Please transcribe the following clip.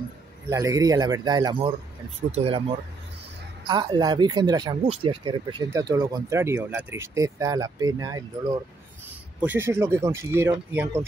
La alegría, la verdad, el amor, el fruto del amor, a la Virgen de las Angustias, que representa todo lo contrario, la tristeza, la pena, el dolor. Pues eso es lo que consiguieron y han conseguido.